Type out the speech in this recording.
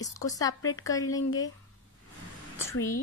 इसको सेपरेट कर लेंगे। 3।